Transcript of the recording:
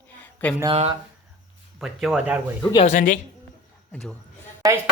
કે એમના ભજ્જો વધારે હોય. શું કહેવું સંજય? જુઓ.